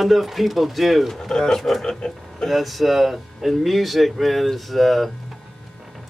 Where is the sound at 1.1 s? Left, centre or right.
Centre.